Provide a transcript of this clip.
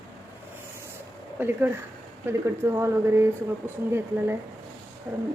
पलीकडचं hall वगैरे सगळं पुसून घेतलेलं आहे, कारण.